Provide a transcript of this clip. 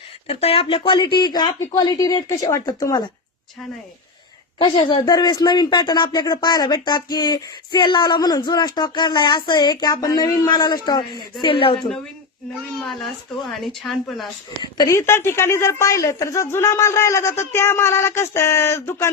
तर ताई, आपली क्वालिटी रेट कसे वाटतात तुम्हाला? छान आहे. कशाचा दरवेळेस नवीन पॅटर्न आपल्याकडे पाहायला भेटतात की सेल लावला म्हणून जुना स्टॉक काढलाय असं आहे की आपण नवीन मालाला स्टॉक सेल लावतो? नवीन नवीन माल असतो आणि छान पण असतो. तर इतर ठिकाणी जर पाहिलं तर जो जुना माल राहिला जातो त्या मालाला कसं दुकान.